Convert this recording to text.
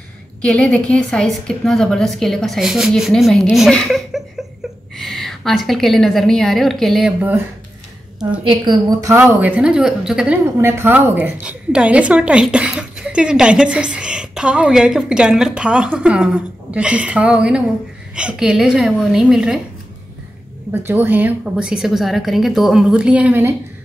केले देखें साइज़ कितना ज़बरदस्त केले का साइज़, और ये इतने महंगे हैं। आजकल केले नज़र नहीं आ रहे। और केले अब एक वो था हो गए थे ना, जो जो कहते हैं ना उन्हें था हो गया, डायनासोर टाइप था, जैसे डायनासोर था हो गया कि जानवर था। हाँ, जो चीज़ था हो गई ना वो। तो केले जो है वो नहीं मिल रहे, बस जो हैं अब उसी से गुजारा करेंगे। 2 अमरूद लिए हैं मैंने।